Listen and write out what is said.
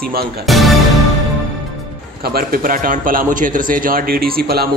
सीमांकन। खबर पिपराटांड पलामू क्षेत्र से, जहां डीडीसी पलामू